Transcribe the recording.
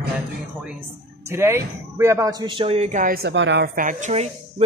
Henan Duyun Holdings. Today, we're about to show you guys about our factory.